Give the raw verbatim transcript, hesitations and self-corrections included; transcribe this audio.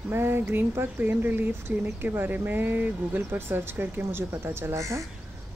मैं Green Park pain relief clinic के बारे में गूगल पर सर्च करके मुझे पता चला था।